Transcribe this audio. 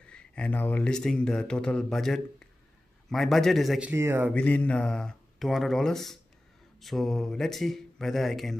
And I will listing the total budget. My budget is actually within $200. So let's see whether I can